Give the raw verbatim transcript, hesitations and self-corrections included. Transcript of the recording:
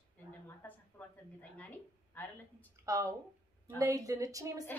እንደማታሳፍሯት እርግጠኛ ነኝ። አይደለ ትጂ? አዎ፣ ነይልን። እችን የመሰለች።